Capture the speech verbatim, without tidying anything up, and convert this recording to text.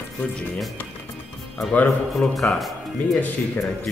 Todinha. Agora eu vou colocar meia xícara de